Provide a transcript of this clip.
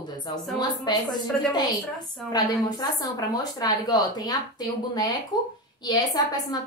Algumas peças a gente tem para demonstração, para mostrar. Digo, ó, tem o boneco e essa é a peça.